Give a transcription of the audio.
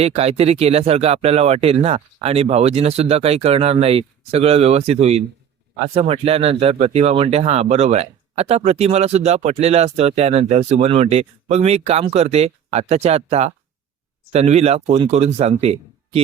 काहीतरी केल्यासारखं आपल्याला वाटेल ना, आणि भावजींना सुद्धा काही करणार नाही, सगळं व्यवस्थित होईल. असं म्हटल्यानंतर प्रतिमा म्हणते, हां बरोबर आहे. आता प्रतिमाला सुद्धा पटलेलं असतं. त्यानंतर सुमन म्हणते, मग मी एक काम करते, आत्ताच्या आत्ता तन्वीला फोन करून सांगते की.